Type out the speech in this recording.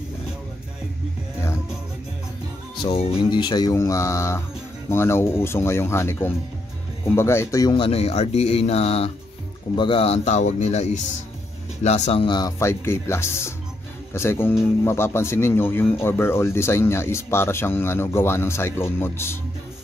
Yan. So hindi siya yung mga nauuso ngayong honeycomb. Kumbaga ito yung ano eh, RDA na kumbaga ang tawag nila is lasang 5K plus. Kasi kung mapapansin ninyo, yung overall design niya is para siyang ano, gawa ng Cyclone Mods.